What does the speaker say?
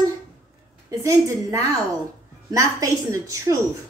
Is in denial, not facing the truth.